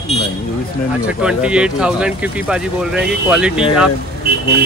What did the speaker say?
नहीं, इसमें नहीं। अच्छा, 28,000, क्योंकि पाजी बोल रहे हैं कि क्वालिटी आप।